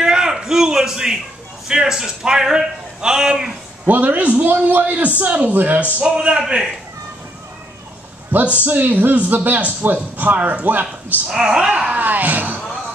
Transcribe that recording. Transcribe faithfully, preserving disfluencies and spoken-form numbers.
Out who was the fiercest pirate. Um. Well, there is one way to settle this. What would that be? Let's see who's the best with pirate weapons. Aha!